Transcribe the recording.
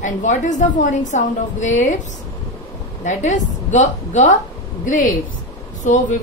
And what is the phonic sound of grapes? That is g, g, grapes. So we